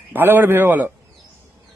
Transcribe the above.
ভালো করে ভেবে বলো।